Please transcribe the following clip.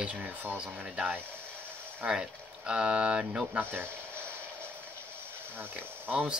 Tornado Falls, I'm gonna die. Alright, nope, not there. Okay, almost.